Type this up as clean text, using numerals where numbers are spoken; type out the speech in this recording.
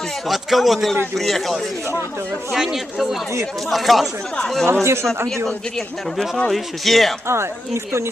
От кого ты приехала сюда? Я ни от кого не А как? А где ж он, а где он? Директор. Убежал, ищет. Кем? А, никто не